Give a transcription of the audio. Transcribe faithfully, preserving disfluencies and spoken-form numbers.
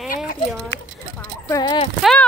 My friend.